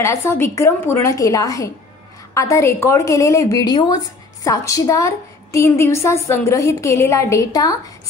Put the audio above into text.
करण्याचा विक्रम पूर्ण केला आहे. आता रेकॉर्ड केलेले व्हिडिओज, साक्षीदार, 3 दिवसात संग्रहित केलेला डेटा.